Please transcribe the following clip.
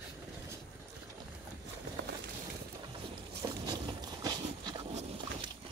(no speech)